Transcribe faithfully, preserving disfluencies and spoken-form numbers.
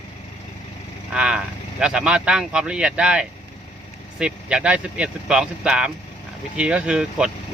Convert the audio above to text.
อ่าแล้วสามารถตั้งความละเอียดได้ สิบ อยากได้ สิบเอ็ด สิบสอง สิบสาม วิธีก็คือกด